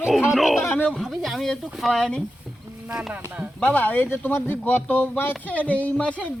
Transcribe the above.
আমিও ভাবি যে আমি একটু খাওয়াই নি। না না না। বাবা, এই যে তোমার যে গত মাসের এই মাসের।